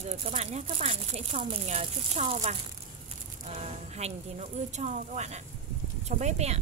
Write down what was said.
Rồi các bạn nhé, các bạn sẽ cho mình chút tro vào. Hành thì nó ưa tro các bạn ạ, cho bếp ấy ạ.